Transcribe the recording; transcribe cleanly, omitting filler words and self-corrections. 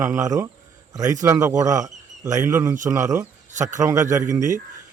అన్నారు. రైతులందరూ కూడా లైన్లో నుంచున్నారు. సక్రమంగా జరిగింది.